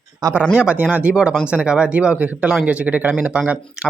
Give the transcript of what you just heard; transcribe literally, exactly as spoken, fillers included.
அப்போ ரம்யா பார்த்தீங்கன்னா தீபாவோட ஃபங்க்ஷனுக்காக தீபாவுக்கு கிஃப்டெல்லாம் வாங்கி வச்சுக்கிட்டு கிளம்பி நிற்பாங்க.